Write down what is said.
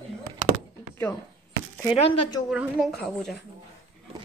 있죠. 베란다 쪽으로 한번 가보자.